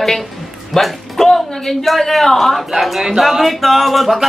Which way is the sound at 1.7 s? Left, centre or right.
Centre.